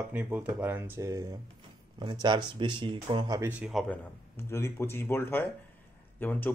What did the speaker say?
আপনি বলতে পারেন যে মানে চার্জ বেশি কোনোভাবেই বেশি হবে না। যদি 25 ভোল্ট হয়, যেমন।